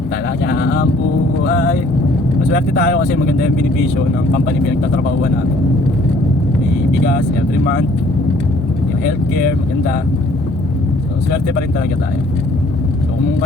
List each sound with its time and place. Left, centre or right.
0.4 s speech: left